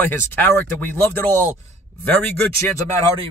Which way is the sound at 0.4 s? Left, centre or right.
Left.